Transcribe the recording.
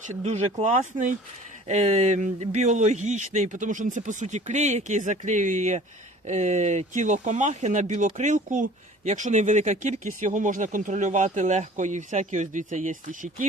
Дуже класний, біологічний, тому що це по суті клей, який заклеює тіло комахи на білокрилку. Якщо невелика кількість, його можна контролювати легко. І всякі, ось дивіться, є і щитів.